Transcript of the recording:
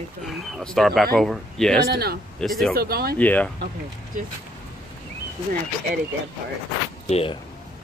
I'll start back over. Yeah. No. Is it still going? Yeah. Okay. Just, you're gonna have to edit that part. Yeah.